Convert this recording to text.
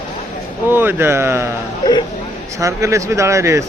ওই the circle SP দাঁড়ায় রয়েছে।